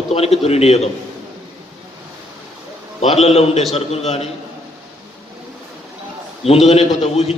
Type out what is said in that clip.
ప్రభుత్వానికి దుర్వినియోగం. బార్లలో ఉండే సరుకులు కానీ ముందుగానే కొంత ఊహించి.